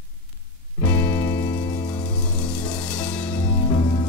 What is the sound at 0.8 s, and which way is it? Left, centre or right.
Music, centre.